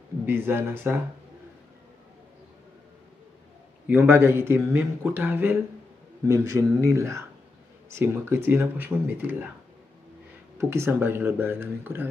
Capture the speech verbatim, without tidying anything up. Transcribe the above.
Biza nan sa, yon bagay ki te menm kote avè l, men m jwenn li la. Se mwen k retire nan pòch mwen, m mete l la. Poukisa m pa jwenn lòt bagay la menm kote avè l?